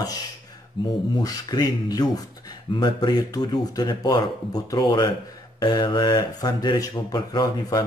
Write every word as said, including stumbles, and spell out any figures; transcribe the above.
Mu, mu shkrin në luft, me përjetu luftën e parë botërore, edhe faleminderit që po më përkrahni.